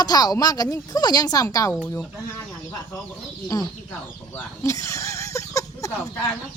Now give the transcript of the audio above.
เฒ่ามากก็ยังคือว่ายังซ้ำเก่าอยู่ ไปหาอย่างอยู่ภาคสองบอกเอ้ยอีคือเก่าก็ว่า คือเก่าตายนะ